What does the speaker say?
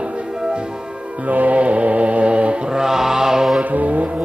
โลกเราทุก